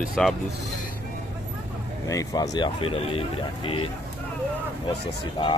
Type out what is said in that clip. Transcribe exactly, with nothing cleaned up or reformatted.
Os sábados vem fazer a feira livre aqui, nossa cidade.